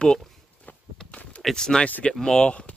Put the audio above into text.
But it's nice to get more.